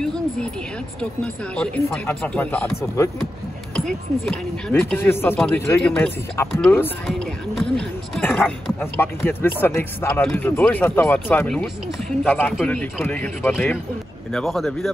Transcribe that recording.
Führen Sie die Herzdruckmassage im Und ich fange einfach Takt durch. weiter an zu drücken. Setzen Sie einen Wichtig ist, dass man sich regelmäßig ablöst. Ballen der anderen Hand darüber. Das mache ich jetzt bis zur nächsten Analyse durch. Das dauert 2 Minuten. Danach würde die Kollegin übernehmen. In der Woche der